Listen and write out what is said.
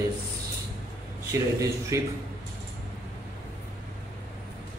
Share this trip.